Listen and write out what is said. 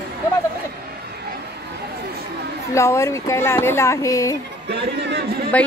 Flower विकायला आलेला आहे.